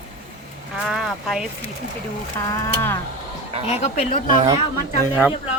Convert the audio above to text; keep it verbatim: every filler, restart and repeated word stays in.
อ่าพา FC ขึ้นไปดูค่ะยังไงก็เป็นรถเราแล้วมัดจำแล้วเรียบร้อย.